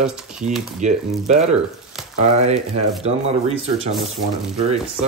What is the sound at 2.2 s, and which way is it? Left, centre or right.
Speech, right.